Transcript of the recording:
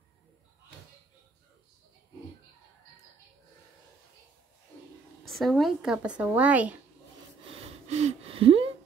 Pasaway ka, pasaway.